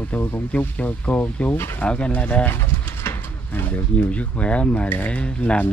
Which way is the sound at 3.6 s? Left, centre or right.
Left.